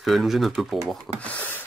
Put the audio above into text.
Qu'elle nous gêne un peu pour voir, quoi.